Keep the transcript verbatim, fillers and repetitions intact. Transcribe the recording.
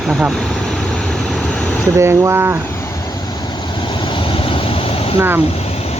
นะครับ แสดงว่า น้ำ